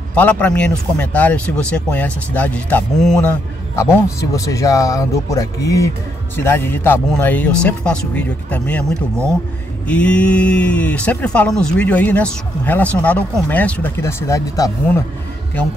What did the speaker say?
Fala pra mim aí nos comentários se você conhece a cidade de Itabuna, tá bom? Se você já andou por aqui, cidade de Itabuna aí, eu sempre faço vídeo aqui também, é muito bom. E sempre falo nos vídeos aí, né, relacionado ao comércio daqui da cidade de Itabuna, que é um